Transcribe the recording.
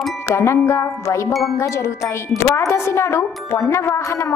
ఘనంగా వైభవంగా జరుగుతాయి. ద్వాదశి నాడు పొన్న వాహన.